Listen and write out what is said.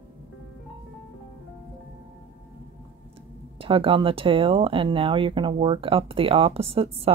Tug on the tail, and now you're going to work up the opposite side.